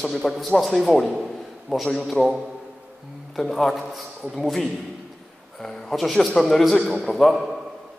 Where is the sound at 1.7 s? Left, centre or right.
Centre.